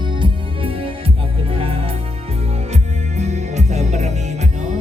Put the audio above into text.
ขอบคุณครับ โอ้เสริมบารมีมาเนาะ